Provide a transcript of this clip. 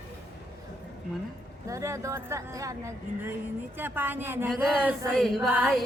म्हणा. इंद्रायणीच्या पाण्यानं ग सईबाई.